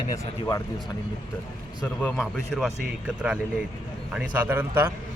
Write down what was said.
येण्यासाठी वाढदिवसानिमित्त सर्व महाबळेश्वरवासी एकत्र आलेले आहेत आणि साधारणतः.